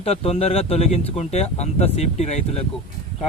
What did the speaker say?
తొందరగా తొలగించుకుంటే అంత సేఫ్టీ రైతులకు.